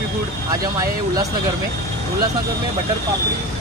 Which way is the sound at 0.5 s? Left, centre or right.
Centre.